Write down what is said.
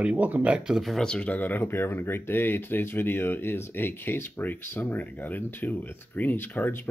Welcome back to the Professor's Dugout. I hope you're having a great day. Today's video is a case break summary I got into with Greenies Cards.